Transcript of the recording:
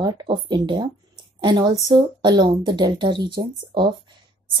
Of India and also along the delta regions of